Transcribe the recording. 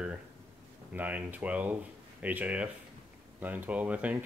912, HAF 912, I think.